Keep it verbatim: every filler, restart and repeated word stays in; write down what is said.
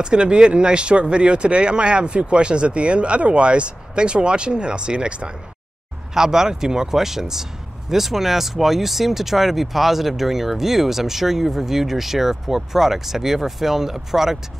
That's gonna be it. A nice short video today. I might have a few questions at the end, but otherwise, thanks for watching and I'll see you next time. How about a few more questions? This one asks, while you seem to try to be positive during your reviews, I'm sure you've reviewed your share of poor products. Have you ever filmed a product